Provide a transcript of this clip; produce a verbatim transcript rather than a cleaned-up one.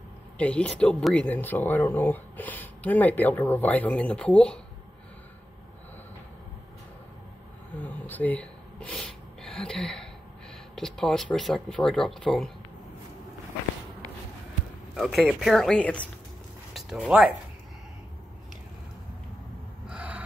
Okay, he's still breathing, so I don't know. I might be able to revive him in the pool. We'll see. Okay. Just pause for a sec before I drop the phone. Okay, apparently it's still alive.